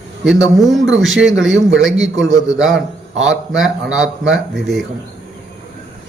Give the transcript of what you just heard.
இந்த மூன்று விஷயங்களையும் விளங்கிக் கொள்வதுதான் ஆத்ம அனாத்ம விவேகம்.